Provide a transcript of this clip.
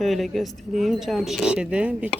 Şöyle göstereyim, cam şişede 1